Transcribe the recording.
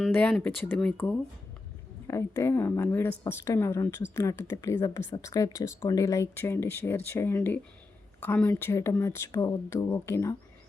ఉందే అనిపించింది మీకు. అయితే మన videos first time ఎవరైనా చూస్తున్నట్టయితే ప్లీజ్ అప్పుడు సబ్స్క్రైబ్ చేసుకోండి, లైక్ చేయండి, షేర్ చేయండి, కామెంట్ చేయటం మర్చిపోవద్దు, ఓకేనా?